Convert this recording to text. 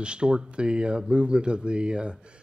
Distort the movement of the